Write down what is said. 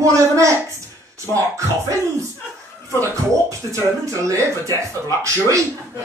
Whatever next? Smart coffins for the corpse determined to live a death of luxury.